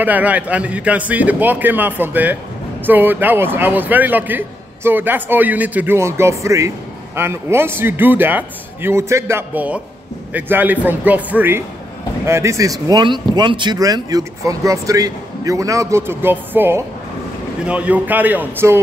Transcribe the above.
That right, and you can see the ball came out from there. So I was very lucky. So that's all you need to do on Golf 3. And once you do that, you will take that ball exactly from Golf 3. This is one children. You from Golf 3. You will now go to Golf 4. You know, you carry on. So.